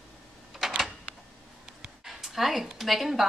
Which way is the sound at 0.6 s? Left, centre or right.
Centre.